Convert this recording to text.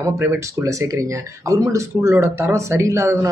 Private ஸ்கூலில் சேர்க்குறீங்க. Government ஸ்கூலோட தரம் சரியில்லாததுனால.